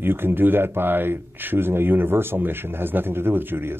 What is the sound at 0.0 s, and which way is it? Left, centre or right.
Speech, right.